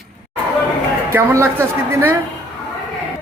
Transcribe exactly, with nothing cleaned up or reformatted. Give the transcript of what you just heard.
কেমন লাগছে আজকের দিনে?